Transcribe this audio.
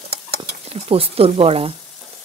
পোস্তর বড়া।